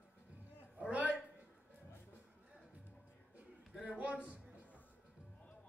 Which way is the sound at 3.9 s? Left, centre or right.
Right.